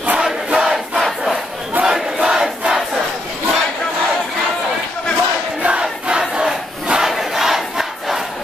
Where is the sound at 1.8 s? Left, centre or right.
Right.